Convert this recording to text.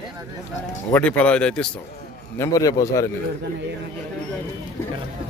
1.15 అయితే ఇస్తావు. నెంబర్ చెప్పు ఒకసారి.